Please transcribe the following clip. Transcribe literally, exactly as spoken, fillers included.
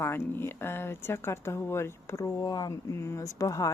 Ця карта говорить про збагачення.